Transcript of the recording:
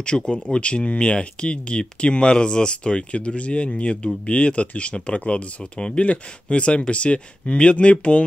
Каучук, он очень мягкий, гибкий, морозостойкий, друзья, не дубеет, отлично прокладывается в автомобилях. Ну и сами по себе медные полные.